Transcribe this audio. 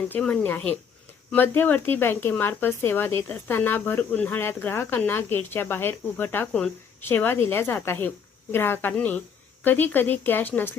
म्हणणे आहे. मध्यवर्ती बँकेमार्फत सेवा देत असताना भर उन्हाळ्यात ग्राहकांना गेटच्या बाहेर उभं टाकून सेवा दिल्या जात आहे. ग्राहकांनी कधी कधी कॅश नसल्या.